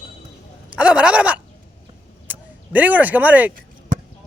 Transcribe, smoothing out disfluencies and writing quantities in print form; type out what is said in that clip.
আবার মার, আবার মার, দেরি করিস কে, মারে।